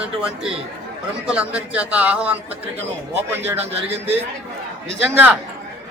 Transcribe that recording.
ప్రముఖులందరి చేత ఆహ్వాన పత్రికను ఓపెన్ చేయడం జరిగింది. నిజంగా.